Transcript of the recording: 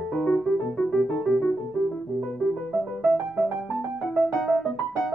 (no speech)